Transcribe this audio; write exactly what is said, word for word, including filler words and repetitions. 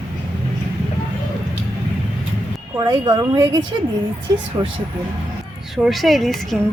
কড়াই গরম হয়ে গেছে, দিয়ে দিচ্ছি সর্ষে তেল। সর্ষে ইলিশ কিন্তু।